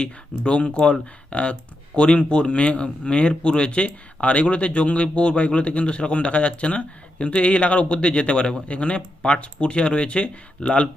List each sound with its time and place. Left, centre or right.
0.0 s a man's voice: left